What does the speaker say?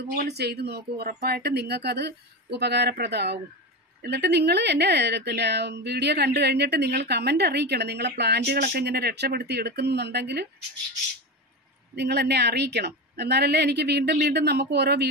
ഇതുപോലെ ചെയ്ത് നോക്കൂ, ഉറപ്പായിട്ടും നിങ്ങൾക്കത് ഉപകാരപ്രദമാകും. എന്നിട്ട് നിങ്ങൾ എന്നെ പിന്നെ വീഡിയോ കണ്ടു കഴിഞ്ഞിട്ട് നിങ്ങൾ കമൻറ്റ് അറിയിക്കണം. നിങ്ങളെ പ്ലാന്റുകളൊക്കെ ഇങ്ങനെ രക്ഷപ്പെടുത്തി എടുക്കുന്നുണ്ടെങ്കിൽ നിങ്ങൾ എന്നെ അറിയിക്കണം. എന്നാലല്ലേ എനിക്ക് വീണ്ടും വീണ്ടും നമുക്ക് ഓരോ